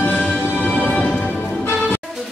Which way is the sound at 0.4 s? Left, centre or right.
Left.